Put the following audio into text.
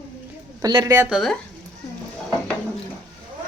ಪಲ್ಯ ರೆಡಿ ಆತದ.